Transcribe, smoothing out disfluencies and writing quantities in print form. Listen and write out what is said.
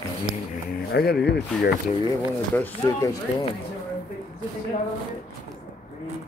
I got to give it to you guys, though. You have one of the best takeouts going. Take it out a little bit.